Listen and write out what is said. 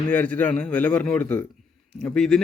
വിചാരിച്ചിട്ടാണ് വില പറഞ്ഞു കൊടുത്തത്. അപ്പോൾ ഇതിന്.